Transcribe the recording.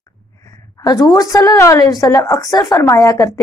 हजूर सल्लल्लाहु अलैहि वसल्लम अक्सर फरमाया करते।